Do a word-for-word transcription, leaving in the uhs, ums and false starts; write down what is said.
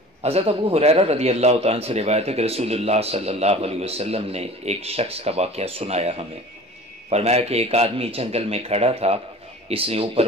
हज़रत अबू हुरैरा रदी अल्लाह तआला से रिवायत है कि रसूलुल्लाह सल्लल्लाहु अलैहि वसल्लम ने एक शख्स का वाक़या सुनाया हमें। फरमाया कि एक आदमी जंगल में खड़ा था, इसने ऊपर।